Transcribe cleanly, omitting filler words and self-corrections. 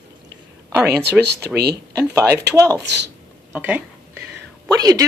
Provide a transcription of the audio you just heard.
Our answer is 3 and 5/12. Okay? What do you do?